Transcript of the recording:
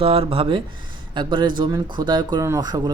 সুন্দরভাবে একবারে জমিন খোদাই করে নকশাগুলো।